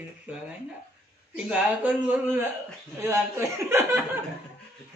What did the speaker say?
Suaranya tinggalkan gua.